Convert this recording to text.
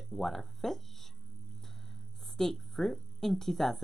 Waterfish. State fruit in 2000.